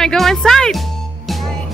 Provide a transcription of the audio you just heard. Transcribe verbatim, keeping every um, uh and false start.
Go inside.